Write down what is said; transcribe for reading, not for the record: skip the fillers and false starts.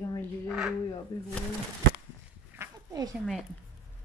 Med lille Louis op i hovedet. Hej, Bassemand.